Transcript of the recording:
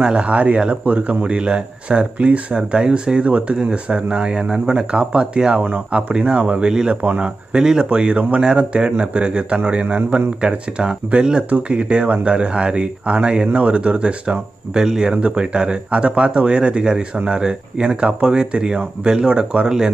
மேல ஹாரியால பொறுக்க முடியல. Sir please sir, தயவு செய்து ஒத்துக்குங்க சார், நான் என் நண்பனை காப்பாத்தியே ஆகணும் அப்படின்னு அவன் வெளியில போனான். வெளியில போய் ரொம்ப நேரம் தேடின பிறகு தன்னுடைய நண்பன் கிடைச்சிட்டான். பெல்ல தூக்கிக்கிட்டே வந்தாரு ஹாரி. ஆனா என்ன ஒரு துரதிருஷ்டம், பெல் இறந்து போயிட்டாரு. அதை பார்த்த உயரதிகாரி சொன்னாரு, எனக்கு அப்பவே தெரியும் பெல்லோட குரல்.